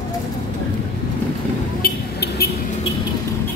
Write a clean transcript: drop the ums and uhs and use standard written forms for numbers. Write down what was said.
(no speech)